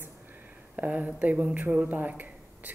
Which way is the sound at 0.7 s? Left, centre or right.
Right.